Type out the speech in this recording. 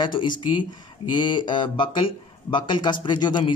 तो इसकी ये buccal cusp ridge of the।